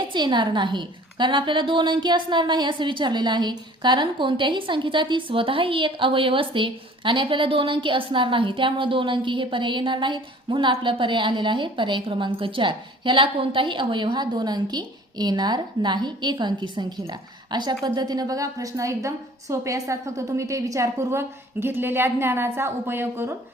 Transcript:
येणार नाही, कारण आपल्याला दोन अंकी असणार नाही असं विचारलेलं आहे. कारण कोणत्याही संख्येचा ती स्वतःही एक अवयव असते आणि आपल्याला दोन अंकी असणार नाही, त्यामुळे दोन अंकी हे पर्याय येणार नाहीत. म्हणून आपला पर्याय आलेला आहे पर्याय क्रमांक 4. ह्याला कोणताही अवयव हा दोन अंकी येणार नाही एक अंकी संख्येला. अशा पद्धतीने बघा, प्रश्न एकदम सोपे असतात, फक्त तुम्ही ते विचारपूर्वक घेतलेल्या ज्ञानाचा उपयोग करून.